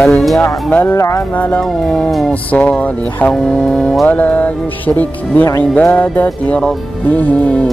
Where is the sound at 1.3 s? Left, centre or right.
Left.